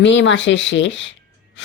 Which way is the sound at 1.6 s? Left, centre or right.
Left.